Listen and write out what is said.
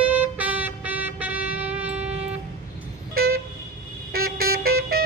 (no speech)